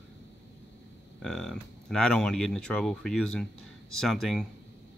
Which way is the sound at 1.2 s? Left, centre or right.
Centre.